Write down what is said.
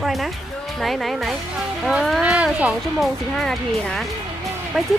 อะไรนะ ไหนไหนไหนเออ2 ชั่วโมง 15 นาทีนะ ไปซื้อ